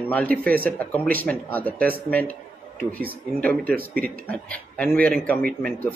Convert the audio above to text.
Multifaceted accomplishment are the testament to his indomitable spirit and unwavering commitment to the